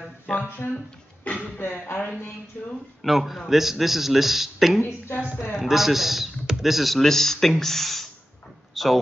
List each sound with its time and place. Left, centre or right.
0.6 s speech: left
1.2 s a sound: left
1.6 s speech: left
2.6 s speech: left
3.0 s speech: centre
8.8 s a sound: centre